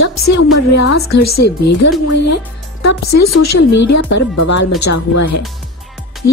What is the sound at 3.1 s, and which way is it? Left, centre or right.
A woman's voice, left.